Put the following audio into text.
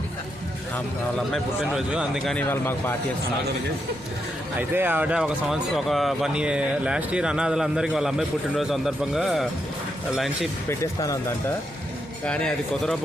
వాళ్ళ అమ్మాయి పుట్టినరోజు, అందుకని వాళ్ళు మాకు పార్టీ చేస్తున్నారు. అయితే ఆవిడ ఒక సంవత్సరం, ఒక 1 year, last year అనాథలందరికీ వాళ్ళ అమ్మాయి పుట్టినరోజు సందర్భంగా లంచ్ పెట్టేస్తానందంట. కానీ అది కుదర.